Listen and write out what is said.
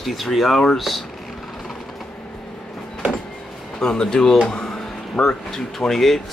63 hours on the dual Merc 228.